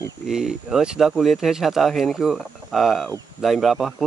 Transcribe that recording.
E antes da colheita a gente já estava vendo que da Embrapa.